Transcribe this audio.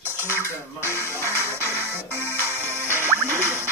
To change their mind after what they've heard.